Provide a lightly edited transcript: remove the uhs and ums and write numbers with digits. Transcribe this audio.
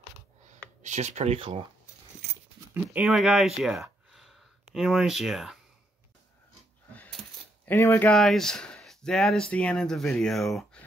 It's just pretty cool. Anyway, guys, yeah. Anyways, yeah. Anyway, guys, that is the end of the video.